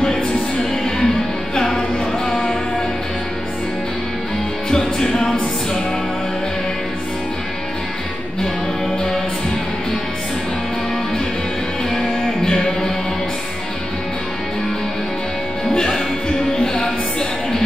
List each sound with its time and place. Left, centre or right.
0.8 s music: centre
4.6 s music: centre
12.4 s music: centre
15.7 s music: centre